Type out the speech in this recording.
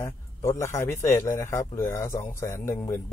ลดราคาพิเศษเลยนะครับ เหลือ 210,000